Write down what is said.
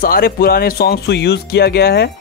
सारे पुराने सॉन्ग्स को यूज किया गया है।